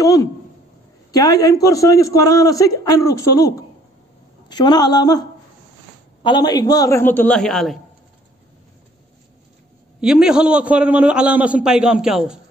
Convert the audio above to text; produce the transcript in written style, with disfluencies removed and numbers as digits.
اوٚن۔ کیٛازِ أمۍ کوٚر سٲنِس قرآنس سۭتۍ انرُک سلوٗک۔ یہِ چھُ وَنان علامہ اقبال رحمتہ اللہ علیہ۔ یِمنٕے حلوہ کھورن وَنو علامہ سُنٛد پیغام کیٛاہ اوس۔